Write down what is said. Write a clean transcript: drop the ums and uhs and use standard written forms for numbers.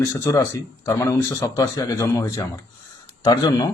1984, তার মানে 1987 আগে জন্ম হয়েছে আমার। তার জন্য।